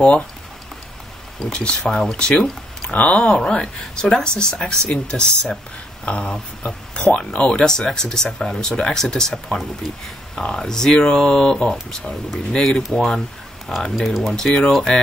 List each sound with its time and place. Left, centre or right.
1.4 s speech: centre
2.9 s speech: left
3.3 s speech: centre
7.6 s speech: centre
11.7 s speech: centre
13.9 s speech: centre
14.3 s speech: centre